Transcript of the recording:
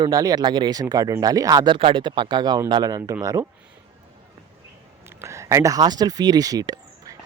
ఉండాలి, అట్లాగే ration card ఉండాలి. ఆధార్ కార్డు అయితే పక్కాగా ఉండాలని అంటున్నారు. And hostel fee receipt.